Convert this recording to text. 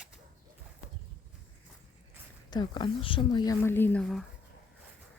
Так, а ну що моя малинова?